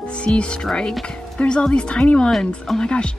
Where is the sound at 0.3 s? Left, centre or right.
Left.